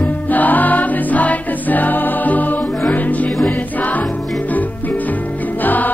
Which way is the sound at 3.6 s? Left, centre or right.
Left.